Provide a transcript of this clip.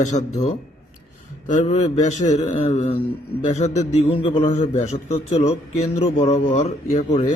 ব্যাসার্ধ। তারপরে ব্যাসার্ধের দ্বিগুণকে বলা হয় ব্যাস। অর্থাৎ হচ্ছে হলো কেন্দ্র বরাবর ইয়ে করে।